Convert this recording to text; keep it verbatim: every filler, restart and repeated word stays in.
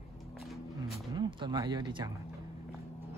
อืมต้นไม้เยอะดีจัง